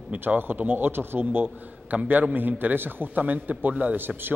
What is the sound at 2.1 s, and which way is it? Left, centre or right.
A man's voice, right.